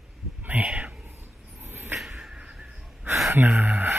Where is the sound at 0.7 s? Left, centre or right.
Centre.